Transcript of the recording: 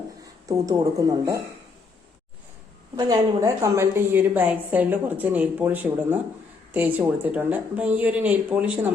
തൂത്ത് കൊടുക്കുന്നുണ്ട്. അപ്പം ഞാനിവിടെ കമ്മലിന്റെ ഈ ഒരു ബാക്ക് സൈഡിൽ കുറച്ച് നെയിൽ പോളിഷ് ഇവിടെ നിന്ന് തേച്ച് കൊടുത്തിട്ടുണ്ട്. അപ്പം ഈ ഒരു നെയിൽ പോളിഷ്.